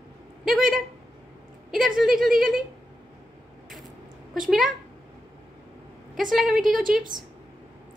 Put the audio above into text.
देखो इधर इधर, जल्दी जल्दी जल्दी। खुशमीरा कैसे लगा मीठी को चिप्स?